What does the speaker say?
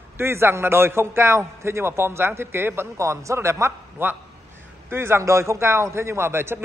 Tuy rằng là đời không cao, thế nhưng mà form dáng thiết kế vẫn còn rất là đẹp mắt, đúng không ạ? Tuy rằng đời không cao, thế nhưng mà về chất